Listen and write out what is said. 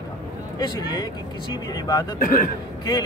इसलिए कि किसी भी इबादत के।